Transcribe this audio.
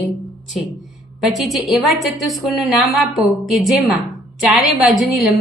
છે. પછી છે, એવા ચતુષ્કોણનું નામ આપો કે જેમાં ચારે બાજુની લંબાઈ.